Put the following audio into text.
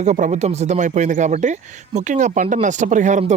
ప్రభుత్వం సిద్ధమైపోయింది. కాబట్టి ముఖ్యంగా పంట నష్టపరిహారంతో